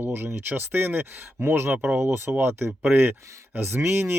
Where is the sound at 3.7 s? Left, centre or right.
Right.